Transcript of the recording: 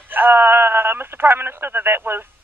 Mr. Prime Minister, that that was.